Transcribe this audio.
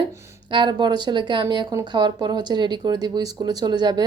আর বড় ছেলেকে আমি এখন খাওয়ার পর হচ্ছে রেডি করে দিব, স্কুলে চলে যাবে।